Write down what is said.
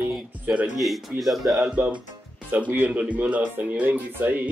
Tutarajie EP labda album, sababu hiyo ndo nimeona wasanii wengi sahii.